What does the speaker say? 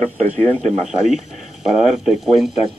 Presidente Masaryk para darte cuenta.